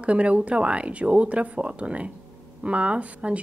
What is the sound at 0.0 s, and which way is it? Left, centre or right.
A woman's voice, right.